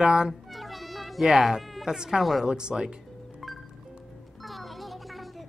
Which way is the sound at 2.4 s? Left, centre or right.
Centre.